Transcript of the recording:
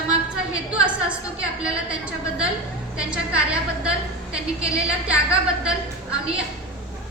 मागचा हेतू असा असतो की आपल्याला त्यांच्याबद्दल, त्यांच्या कार्याबद्दल, त्यांनी केलेल्या त्यागाबद्दल आणि.